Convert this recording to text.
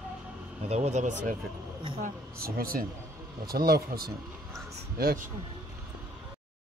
هذا هو دابا الصغير فيكم السي حسين، تهلاو في حسين ياك.